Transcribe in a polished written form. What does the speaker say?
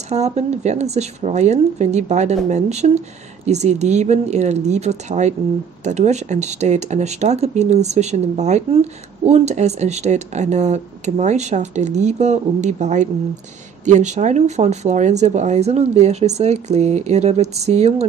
Haben, werden sich freuen, wenn die beiden Menschen, die sie lieben, ihre Liebe teilen. Dadurch entsteht eine starke Bindung zwischen den beiden und es entsteht eine Gemeinschaft der Liebe um die beiden. Die Entscheidung von Florian Silbereisen und Beatrice Egli, ihre Beziehung.